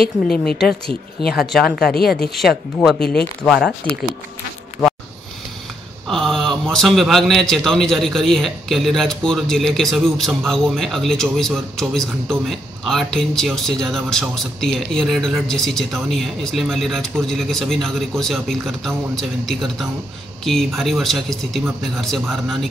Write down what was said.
1 millimetre थी। यह जानकारी अधीक्षक भू अभिलेख द्वारा दी गई। मौसम विभाग ने चेतावनी जारी करी है कि अलीराजपुर जिले के सभी उपसंभागों में अगले 24 घंटों में 8 इंच या उससे ज़्यादा वर्षा हो सकती है। ये रेड अलर्ट जैसी चेतावनी है, इसलिए मैं अलीराजपुर जिले के सभी नागरिकों से अपील करता हूँ, उनसे विनती करता हूँ कि भारी वर्षा की स्थिति में अपने घर से बाहर ना निकलें।